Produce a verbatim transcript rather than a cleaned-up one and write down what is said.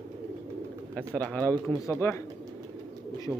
هسه راح اراويكم السطح وشوفوا.